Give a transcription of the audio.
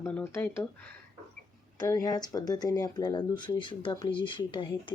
बनवता येतो. तर ह्याच पद्धतीने आपल्याला दुसरीसुद्धा आपली जी शीट आहे ती.